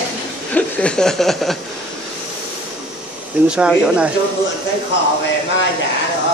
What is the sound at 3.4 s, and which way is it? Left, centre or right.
Speech, centre.